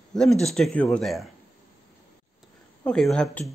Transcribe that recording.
Let me just take you over there. Okay, you have to